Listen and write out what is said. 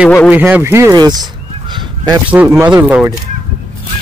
What we have here is absolute motherlode.